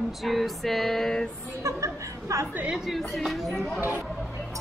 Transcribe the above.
Juices. Pasta and juices.